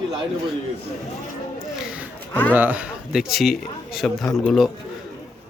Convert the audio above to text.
আমরা দেখছি সব ধানগুলো।